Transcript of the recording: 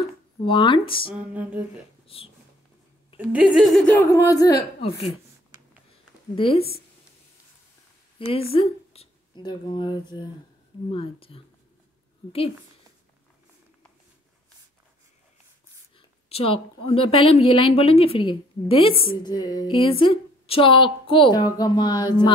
Wants. This is the dog. Okay. This is Dog Maja. Okay. Chalk. पहले हम ये line बोलेंगे, फिर ये। This is choco. Dog.